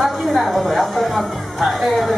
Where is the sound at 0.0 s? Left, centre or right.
Centre.